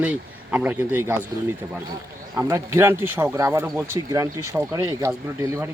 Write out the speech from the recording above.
নেই আমরা কিন্তু এই গাছগুলো নিতে পারবেন। আমরা গ্যারান্টি সহকারে, আবারও বলছি, গ্যারান্টি সহকারে এই গাছগুলো ডেলিভারি।